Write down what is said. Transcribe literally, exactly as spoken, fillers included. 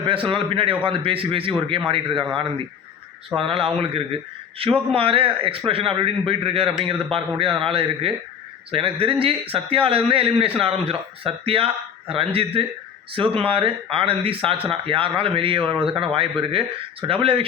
பேசுறதுனால பின்னாடி உட்காந்து பேசி பேசி ஒரு கேம் ஆடிட்டு இருக்காங்க ஆனந்தி. ஸோ அதனால் அவங்களுக்கு இருக்குது. சிவகுமார் எக்ஸ்பிரஷன் அப்படி இப்படின்னு போயிட்டு இருக்காரு அப்படிங்கிறத பார்க்க முடியாது, அதனால் இருக்குது. ஸோ எனக்கு தெரிஞ்சு சத்யாவிலேருந்தே எலிமினேஷன் ஆரம்பிச்சிடும். சத்யா, ரஞ்சித்து, சிவகுமார், ஆனந்தி, சாச்சனா யாருனாலும் வெளியே வருவதற்கான வாய்ப்பு இருக்குது. So double.